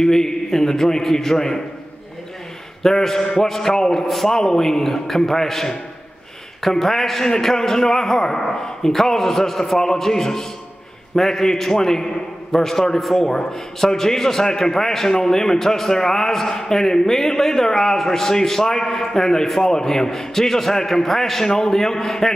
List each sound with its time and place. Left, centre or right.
0.0 s a man's voice: centre
2.8 s a man's voice: centre